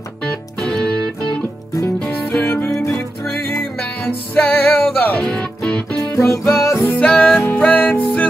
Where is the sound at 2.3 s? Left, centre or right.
Left.